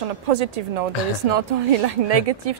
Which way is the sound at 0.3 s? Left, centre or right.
Right.